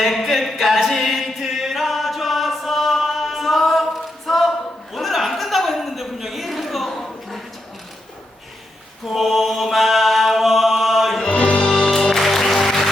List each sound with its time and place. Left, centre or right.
0.0 s music: centre
4.9 s a sound: centre
9.0 s mantra: centre
11.3 s music: left
11.9 s music: centre